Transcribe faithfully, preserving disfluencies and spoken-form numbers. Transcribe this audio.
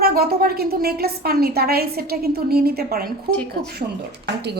গতবার কিন্তু নেকলেস পাননি, তারা এই সেটটা কিন্তু নিয়ে নিতে পারেন, খুব খুব ঠিক আছে। সুন্দর। আংটি।